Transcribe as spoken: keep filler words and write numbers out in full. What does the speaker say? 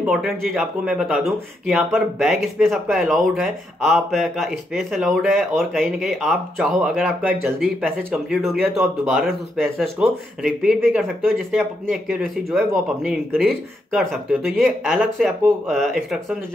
Important चीज आपको मैं बता दूं कि यहाँ पर बैक स्पेस आपका अलाउड है, आपका स्पेस अलाउड है, और कहीं ना कहीं आप चाहो अगर आपका जल्दी पैसेज कंप्लीट हो गया तो आप दोबारा उस पैसेज को रिपीट भी कर सकते हो, जिससे आप अपनी एक्यूरेसी जो है वो आप अपनी इंक्रीज कर सकते हो। तो ये अलग से आपको इंस्ट्रक्शन।